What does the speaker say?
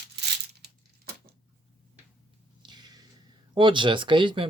Отже, скажіть мені,